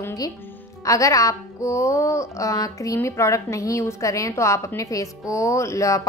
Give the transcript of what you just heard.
अगर आपको creamy product नहीं यूज़ कर रहे हैं तो आप अपने फेस को।